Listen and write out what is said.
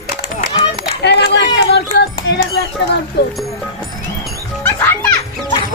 এই দেখো একটা দর্শক, এই দেখো একটা দর্শক।